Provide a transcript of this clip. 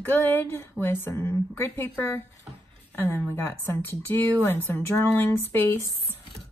Good with some grid paper. And then we got some to do and some journaling space.